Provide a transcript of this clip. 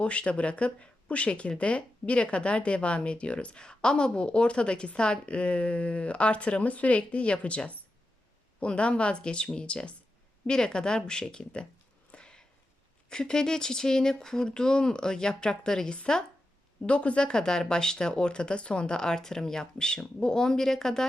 Boşta bırakıp bu şekilde 1'e kadar devam ediyoruz. Ama bu ortadaki artırımı sürekli yapacağız. Bundan vazgeçmeyeceğiz. 1'e kadar bu şekilde. Küpeli çiçeğini kurduğum yaprakları ise 9'a kadar başta, ortada, sonda artırım yapmışım. Bu 11'e kadar.